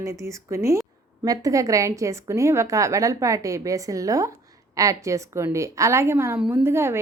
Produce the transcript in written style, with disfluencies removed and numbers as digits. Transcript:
తీసుకుని మెత్తగా గ్రైండ్ చేసుకుని ఒక వెడల్పాటి బేసిన్లో యాడ్ చేసుకోండి. అలాగే మనం ముందుగా